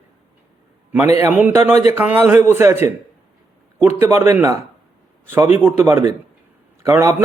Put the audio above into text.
মানে এমনটা নয় যে কাঙাল হয়ে বসে আছেন, করতে পারবেন না, সবই করতে পারবেন। কারণ আপনার